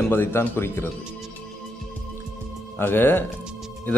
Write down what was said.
என்பதைத்தான் குறிக்கிறது. ஆக.